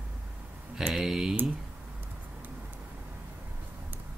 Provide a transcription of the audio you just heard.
A.